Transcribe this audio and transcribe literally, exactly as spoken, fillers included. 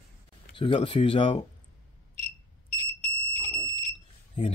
So we've got the fuse out. You can